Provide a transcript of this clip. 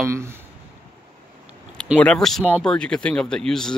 Whatever small bird you could think of that uses